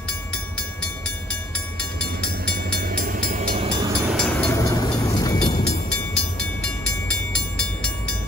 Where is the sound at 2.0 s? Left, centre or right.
Right; by 3.9 s centre.